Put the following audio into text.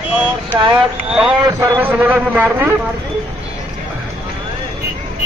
और शायद और सर्विस लेवल भी मारनी।